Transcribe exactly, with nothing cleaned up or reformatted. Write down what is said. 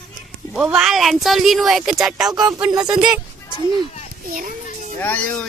बोबाल handsome लिनुभएको छ, टाउकोमा पनि नसन्धे छैन। यो।